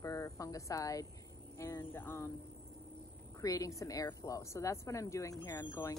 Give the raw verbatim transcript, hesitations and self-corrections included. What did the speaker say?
Fungicide and um, creating some airflow. So that's what I'm doing here. I'm going